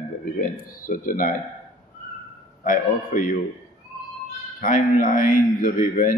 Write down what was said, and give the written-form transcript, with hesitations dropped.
Of events. So tonight, I offer you timelines of events.